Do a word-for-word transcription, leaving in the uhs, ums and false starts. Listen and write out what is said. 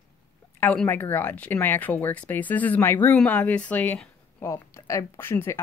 Out in my garage, in my actual workspace. This is my room, obviously. Well, I shouldn't say